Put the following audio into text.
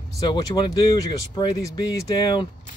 So what you want to do is you're going to spray these bees down.